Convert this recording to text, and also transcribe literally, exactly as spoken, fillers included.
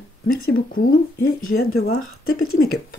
Merci beaucoup et j'ai hâte de voir tes petits make-up.